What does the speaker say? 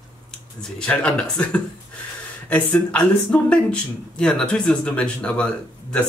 Sehe ich halt anders. Es sind alles nur Menschen. Ja, natürlich sind es nur Menschen, aber das